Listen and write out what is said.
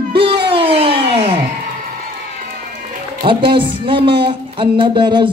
2 atas nama Anada.